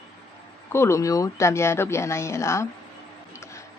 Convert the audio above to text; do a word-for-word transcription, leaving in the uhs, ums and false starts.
ကိုယ့်လိုမျိုးတန်ပြန်တုံ့ပြန်နိုင်ရဲ့လား။